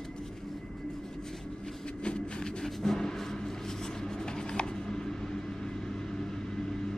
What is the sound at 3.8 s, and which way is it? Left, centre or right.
Writing, centre.